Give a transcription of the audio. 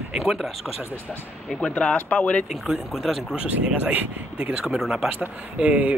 Encuentras cosas de estas, encuentras Powerade, encuentras incluso si llegas ahí y te quieres comer una pasta,